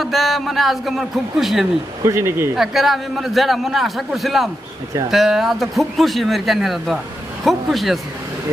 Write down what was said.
মানে আজকে আমার খুব খুশি আমি। খুশি নাকি? একেবারে আমি মানে যেটা মনে আশা করছিলাম, আচ্ছা, আজ তো খুব খুশি আমেরিকান হেরা দোয়া খুব খুশি আছি।